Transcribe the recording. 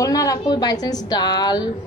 না রাখো, by chance ডাল।